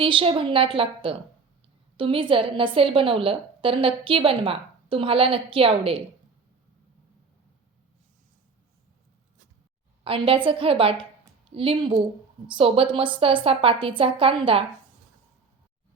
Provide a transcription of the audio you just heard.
अतिशय भन्नाट लागतं. तुम्ही जर नसेल बनवलं तर नक्की बनवा, तुम्हाला नक्की आवडेल. अंड्याचं खळबाट, लिंबू, सोबत मस्त असा पातीचा कांदा.